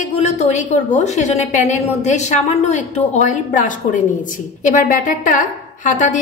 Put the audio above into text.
এগুলো তৈরি করব সেজন্য প্যানের মধ্যে সামান্য একটু অয়েল ব্রাশ করে নিয়েছি। এবার ব্যাটারটা হাতা দিয়ে